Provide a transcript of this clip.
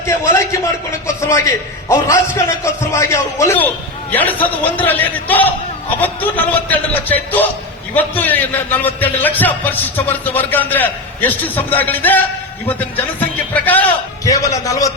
ಓಲೈಕೆ ಮಾಡ್ಕೊಳ್ಳೋಕ್ಕೋಸ್ಕರವಾಗಿ, ಅವ್ರ ರಾಜಕಾರಣಕ್ಕೋಸ್ಕರವಾಗಿ ಅವರು ಒಲವು. 2001ರಲ್ಲಿ ಏನಿತ್ತು, ಅವತ್ತು 42 ಲಕ್ಷ ಇತ್ತು, ಇವತ್ತು 42 ಲಕ್ಷ. ಪರಿಶಿಷ್ಟ ವರ್ಗ ಅಂದ್ರೆ ಎಷ್ಟು ಸಮುದಾಯಗಳಿದೆ? ಇವತ್ತಿನ ಜನಸಂಖ್ಯೆ ಪ್ರಕಾರ ಕೇವಲ 40.